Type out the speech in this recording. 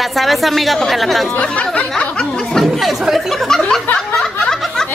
¿La sabes, amiga? Porque la canto.